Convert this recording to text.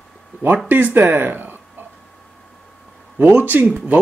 What is the vouching?